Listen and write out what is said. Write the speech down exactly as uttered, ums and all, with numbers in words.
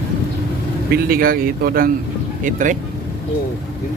Pildi ka ito dang E three? Oo.